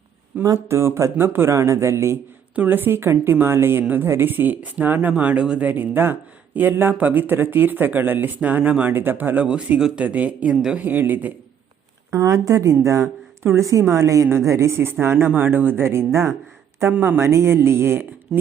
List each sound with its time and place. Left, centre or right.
0.3 s speech: centre
0.7 s speech: right
2.6 s speech: right
12.1 s speech: right